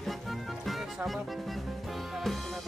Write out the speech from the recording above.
Oke sahabat, sekarang kita.